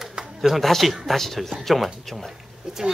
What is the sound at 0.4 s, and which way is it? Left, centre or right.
Speech, centre.